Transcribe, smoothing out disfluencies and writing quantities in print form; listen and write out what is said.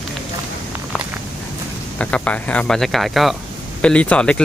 แล้วก็ไปบรรยากาศก็เป็นรีสอร์ทเ